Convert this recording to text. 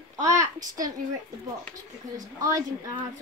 I accidentally ripped the box because I didn't know how to